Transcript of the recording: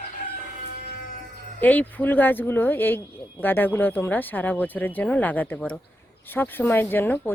এই ফুল গাছগুলো, এই গাঁদাগুলো তোমরা সারা বছরের জন্য লাগাতে পারো, সব সময়ের জন্য।